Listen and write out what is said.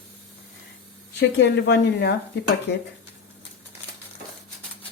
Şekerli vanilya bir paket.